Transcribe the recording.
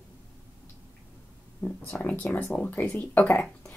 Sorry, my camera's a little crazy. Okay.